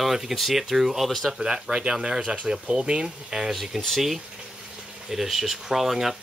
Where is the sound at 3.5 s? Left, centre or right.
Centre.